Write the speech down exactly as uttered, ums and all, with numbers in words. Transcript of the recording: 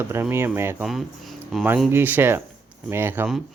பிரமிய மேகம், மங்கிஷ மேகம்.